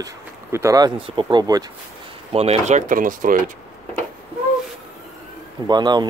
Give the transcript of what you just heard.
Какую-то разницу попробовать моноинжектор настроить. Ибо она у меня.